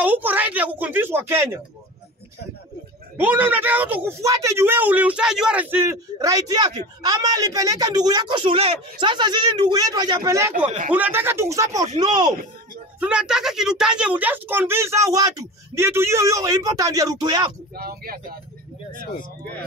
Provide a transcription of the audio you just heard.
Huko right ya kuconvince wa Kenya. Mbona unataka tukufuate juu wewe uliushajua right yake, ama alipeleka ndugu yako shule? Sasa sisi ndugu yetu hajapelekwa, unataka tukusupport? No, tunataka kitu tangible, just convince hao watu ndiye tujue hiyo important ya Ruto yako.